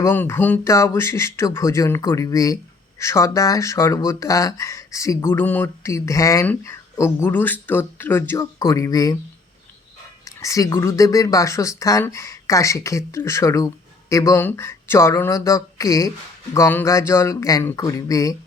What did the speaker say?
এবং ভুক্তা অবশিষ্ট ভোজন করিবে। সদা সর্বদা শ্রী গুরুমূর্তি ধ্যান ও গুরুস্তোত্র জপ করিবে। শ্রী গুরুদেবের বাসস্থান কাশীক্ষেত্র স্বরূপ এবং চরণোদককে গঙ্গাজল জ্ঞান করিবে।